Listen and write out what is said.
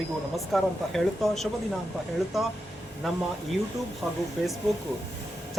ನಮಸ್ಕಾರ ಅಂತ ಹೇಳುತ್ತಾ, ಶುಭ ದಿನ ಅಂತ ಹೇಳುತ್ತಾ, ನಮ್ಮ ಯೂಟ್ಯೂಬ್ ಹಾಗೂ ಫೇಸ್ಬುಕ್.